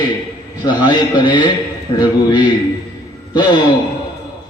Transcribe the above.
સહાય કરે રઘુવીર. તો.